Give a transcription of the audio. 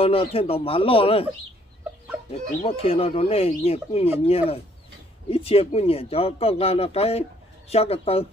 Nó thêm tàu má lo này. Cũng mất tiền nó chỗ này nhẹ cũng nhẹ nhẹ rồi, ít chia cũng nhẹ cho con gà nó cái xa cái tơ.